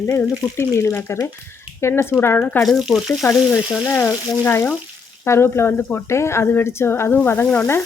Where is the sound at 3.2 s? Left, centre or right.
Left.